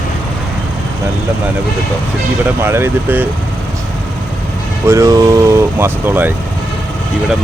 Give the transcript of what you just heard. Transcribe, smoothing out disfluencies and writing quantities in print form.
നല്ല നനവ് കേട്ടോ. ശരിക്കും ഇവിടെ മഴ പെയ്തിട്ട് ഒരു മാസത്തോളമായി. ഇവിടെ.